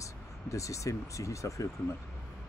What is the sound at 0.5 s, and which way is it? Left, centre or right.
Speech, left.